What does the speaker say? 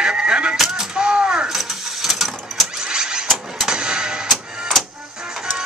And attack Mars!